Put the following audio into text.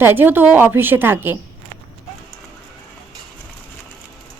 হয়, যেহেতু ও অফিসে থাকে।